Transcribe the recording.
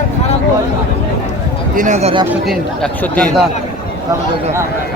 3103। 103।